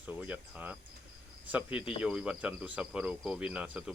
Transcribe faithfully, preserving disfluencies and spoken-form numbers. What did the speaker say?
โสยถา สัพพิติโยวิวัชชันตุสัพพโรโควินาศตุ